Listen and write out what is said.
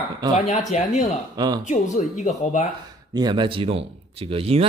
专家鉴定了，就是一个好板。你也别激动，这个姻缘。